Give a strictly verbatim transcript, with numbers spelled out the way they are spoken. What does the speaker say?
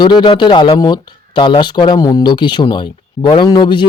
কদরের রাতের আলামত তালাশ করা মন্দ কিছু নয়, বরং নবীজি।